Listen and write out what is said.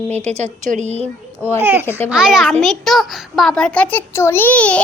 মেটে চচ্চড়ি, ও আর কি খেতে ভালোবাসে। আর আমি তো বাবার কাছে চলি।